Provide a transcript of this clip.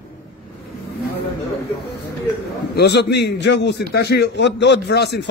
O zotni, Gjagusin, tashi o të vrasin.